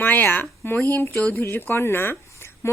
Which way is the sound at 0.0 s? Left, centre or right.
Left.